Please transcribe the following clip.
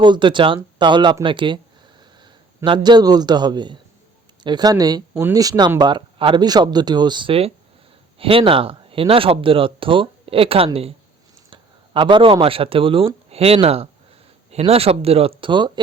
বলতে চান তাহলে আপনাকে নাজ্জাল বলতে হবে। এখানে 19 নাম্বার আরবি শব্দটি হচ্ছে হেনা। হেনা শব্দের অর্থ এখানে। আবারও আমার সাথে বলুন, হেনা। হেনা শব্দের অর্থ।